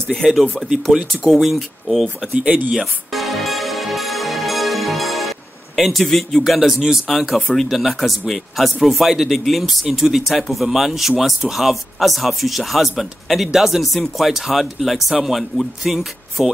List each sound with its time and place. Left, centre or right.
0.2 s speech: centre
2.3 s speech: right
2.7 s music: centre
5.8 s speech: centre
7.1 s speech: centre